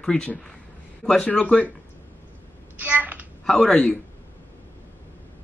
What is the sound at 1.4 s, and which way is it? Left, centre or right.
Speech, left.